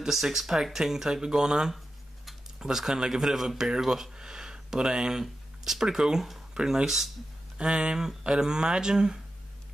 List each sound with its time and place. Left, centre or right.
0.0 s speech: centre
7.5 s speech: right